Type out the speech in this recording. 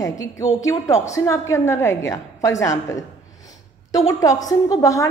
है कि क्योंकि वो टॉक्सिन आपके अंदर रह गया फॉर एग्जाम्पल, तो वो टॉक्सिन को बाहर।